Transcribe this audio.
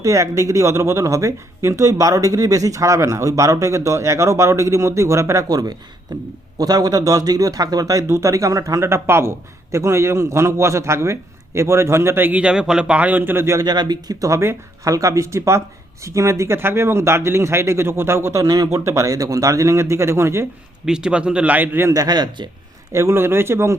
1 degree অদল বদল হবে, কিন্তু ওই 12 ডিগ্রির বেশি ছাড়াবে না। ওই 12 থেকে 11-12 ডিগ্রির মধ্যেই ঘোরাফেরা করবে, কোথাও কোথাও 10 ডিগ্রিও থাকতে পারে। তাই 2 তারিখে আমরা ঠান্ডাটা পাবো। দেখুন, এই যেরকম ঘন কুয়াশা থাকবে, এরপরে ঝঞ্ঝাটা এগিয়ে যাবে, ফলে পাহাড়ি অঞ্চলে দু এক জায়গায় বিক্ষিপ্ত হবে হালকা বৃষ্টিপাত সিকিমের দিকে থাকবে এবং দার্জিলিং সাইডে কিছু কোথাও কোথাও নেমে পড়তে পারে। এই দেখুন, দার্জিলিংয়ের দিকে দেখুন, এই যে বৃষ্টিপাত কিন্তু লাইট রেন দেখা যাচ্ছে, এগুলো রয়েছে। এবং